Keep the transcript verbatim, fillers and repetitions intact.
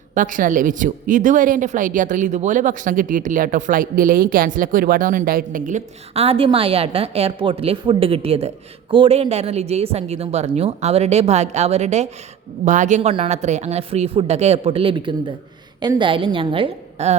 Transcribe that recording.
ഭക്ഷണം ലഭിച്ചു. ഇതുവരെ എന്റെ ഫ്ലൈറ്റ് യാത്രയിൽ ഇതുപോലെ ഭക്ഷണം കിട്ടിയിട്ടില്ല കേട്ടോ. ഫ്ലൈറ്റ് ഡിലേയും ക്യാൻസലൊക്കെ ഒരുപാട് തവണ ഉണ്ടായിട്ടുണ്ടെങ്കിലും ആദ്യമായാണ് എയർപോർട്ടിലെ ഫുഡ് കിട്ടിയത്. കൂടെ ഉണ്ടായിരുന്ന ലിജയും സംഗീതം പറഞ്ഞു, അവരുടെ ഭാഗ്യ അവരുടെ ഭാഗ്യം കൊണ്ടാണ് അത്രേ അങ്ങനെ ഫ്രീ ഫുഡൊക്കെ എയർപോർട്ടിൽ ലഭിക്കുന്നത്. എന്തായാലും ഞങ്ങൾ.